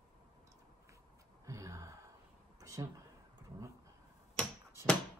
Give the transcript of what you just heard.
哎呀，不行了，不中了，切。